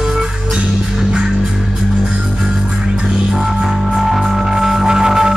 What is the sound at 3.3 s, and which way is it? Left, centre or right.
Music, centre.